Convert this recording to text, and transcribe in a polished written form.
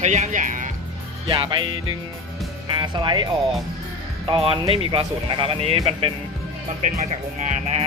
พยายามอย่าไปดึง สไลด์ออก ตอนไม่มีกระสุนนะครับ อันนี้มันเป็นมาจากโรงงานนะฮะ